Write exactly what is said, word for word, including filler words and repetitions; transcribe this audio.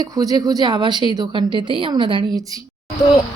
খুঁজে খুঁজে আবার সেই দোকানটাতেই আমরা দাঁড়িয়েছি। তো।